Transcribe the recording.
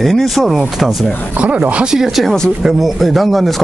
NSR 乗ってたんですね。かなり走りやっちゃいます。もう、弾丸ですか？